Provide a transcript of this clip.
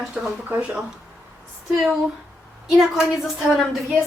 Jeszcze Wam pokażę o, z tyłu. I na koniec zostały nam dwie.